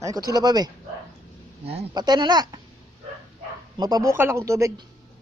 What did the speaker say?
Ay, kutsila pa be. Patay na na. Magpabukal akong tubig.